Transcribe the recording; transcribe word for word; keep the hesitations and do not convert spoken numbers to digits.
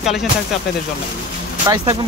Collection থাকছে আপনাদের জন্য। প্রাইস থাকবে।